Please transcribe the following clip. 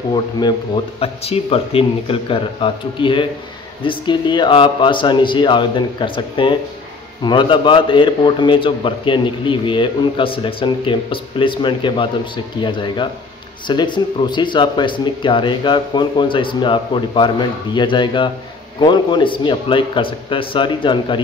Airport में बहुत अच्छी भर्ती निकल कर आ चुकी है, जिसके लिए आप आसानी से आवेदन कर सकते हैं। मुरादाबाद एयरपोर्ट में जो भर्तियां निकली हुई है उनका selection campus placement के माध्यम से किया जाएगा। सिलेक्शन प्रोसेस आपका इसमें क्या रहेगा, कौन कौन सा इसमें आपको डिपार्टमेंट दिया जाएगा, कौन कौन इसमें अप्लाई कर सकता है, सारी जानकारी।